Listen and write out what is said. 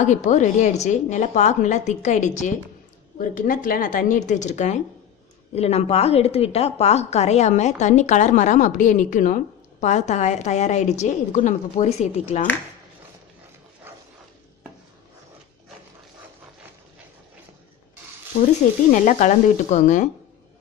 இப்போது ரெடி ஆகிடுச்சு. நல்லா பாகு நல்லா திக்காயிடுச்சு. ஒரு கிண்ணத்தில் நான் தண்ணி எடுத்து வச்சுருக்கேன். இதில் நம்ம பாகு எடுத்து விட்டால் பாகு கரையாமல் தண்ணி கலர் மாறாமல் அப்படியே நிற்கணும். பாகு தயாராகிடுச்சு. இதுக்கும் நம்ம இப்போ பொரி சேர்த்திக்கலாம். பொரி சேர்த்தி நல்லா கலந்து விட்டுக்கோங்க.